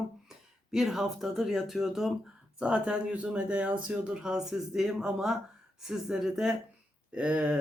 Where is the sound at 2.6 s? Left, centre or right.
Centre.